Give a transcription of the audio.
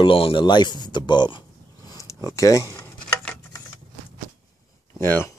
Prolong the life of the bulb. Okay. Now,